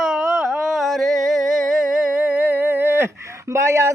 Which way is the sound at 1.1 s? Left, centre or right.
Centre.